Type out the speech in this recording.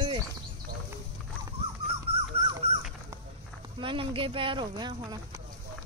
मैं नंगे पैर हो गया हुण।